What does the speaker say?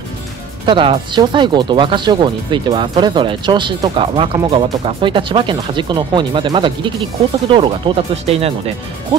ただ、潮騒号と若潮号については、それぞれ銚子とか若鴨川とか、そういった千葉県の端っこの方にまでまだギリギリ高速道路が到達していないので、高